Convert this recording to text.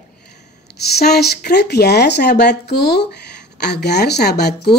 Subscribe ya sahabatku, agar sahabatku